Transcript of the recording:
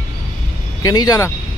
कि नहीं जाना?